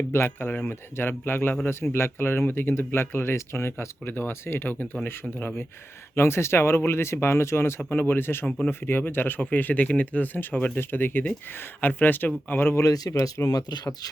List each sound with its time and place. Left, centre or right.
0.1 s speech: left
6.1 s speech: left
7.8 s speech: left
8.4 s speech: centre
8.9 s speech: left
12.9 s speech: left